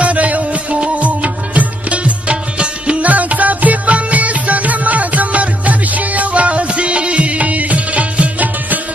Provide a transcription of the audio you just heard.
یو کوم. ناڅاپي به مې صنمه د مرګ درشي یوازې.